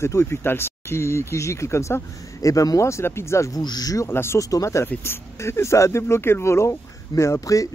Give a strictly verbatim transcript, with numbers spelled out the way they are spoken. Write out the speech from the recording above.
Et tout, et puis que t'as le sang qui, qui gicle comme ça. Et ben moi, c'est la pizza, je vous jure, la sauce tomate, elle a fait et ça a débloqué le volant. Mais après,